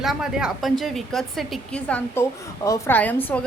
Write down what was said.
तेलामध्ये आपण जे विकतचे टिक्कीज आणतो, फ्रायम्स वगैरे.